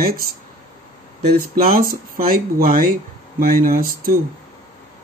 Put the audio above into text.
X, that is plus 5y minus 2.